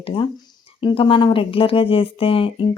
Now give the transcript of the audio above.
ఇంకా మనం రెగ్యులర్గా చేస్తే ఇంకా.